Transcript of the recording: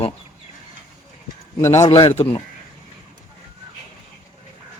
இந்த நாரெல்லாம் எடுத்துடணும்.